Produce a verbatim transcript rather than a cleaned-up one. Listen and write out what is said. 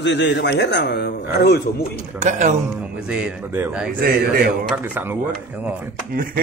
Dê dê nó bay hết ra mà hắt hơi sổ mũi. Kệ ông. Không cái dê này. Nó đều. Đấy, dê nó đều. Các cái sạn lúa. Đúng rồi.